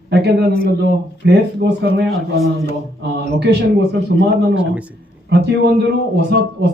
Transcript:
ಯಾಕೆಂದರೆ ನನಗೊಂದು ಪ್ಲೇಸ್ಗೋಸ್ಕರನೇ ಅಥವಾ ನಾನೊಂದು ಲೊಕೇಶನ್ಗೋಸ್ಕರ ಸುಮಾರು ನಾನು ಪ್ರತಿಯೊಂದೂ ಹೊಸ ಹೊಸ.